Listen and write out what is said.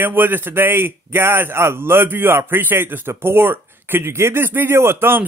With us today. Guys, I love you. I appreciate the support. Could you give this video a thumbs